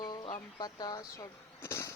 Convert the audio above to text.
আম পাতা সব।